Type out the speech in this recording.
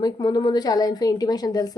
మీకు ముందు ముందు చాలా ఇంటిమేషన్ తెలుస్తుంది.